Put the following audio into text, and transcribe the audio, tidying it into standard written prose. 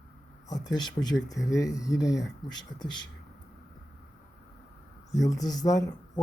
Ateş böcekleri yine yakmış ateşi. Yıldızlar.